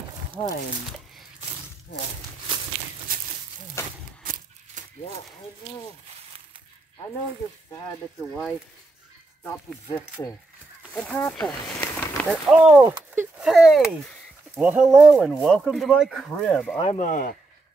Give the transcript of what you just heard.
Time. Yeah, I know. I know you're sad that your wife stopped existing. It happened. And oh, hey! Well, hello and welcome to my crib. I'm